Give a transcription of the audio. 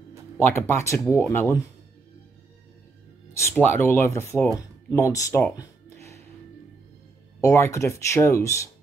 Like a battered watermelon. Splattered all over the floor, non-stop. Or I could have chose.